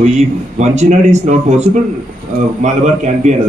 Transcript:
If Vanchinad is not possible, Malabar can be another.